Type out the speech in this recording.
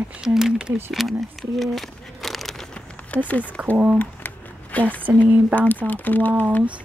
In case you want to see it. This is cool. Destiny, bounce off the walls.